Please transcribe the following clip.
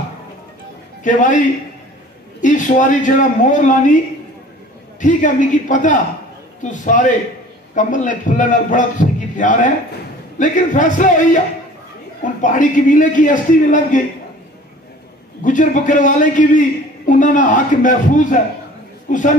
कि भाई, इस बारी जेह्ड़ा मोहर लानी, ठीक है, मिगी पता तुस सारे कमल ने फुल्लै नाल बड़ा तुसें गी प्यार है, लेकिन फैसला होई गेआ। हुन पहाड़ी कबीले की एसटी भी लभ गई, गुज्जर बकरवाले की भी उन्हां ना हक महफूज है। कुसै।